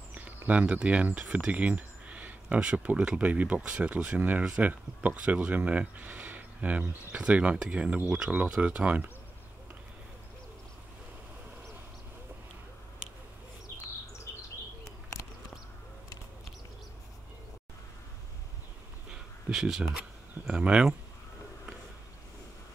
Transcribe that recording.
Land at the end for digging. I shall put little baby box turtles in there, because they like to get in the water a lot of the time. This is a male.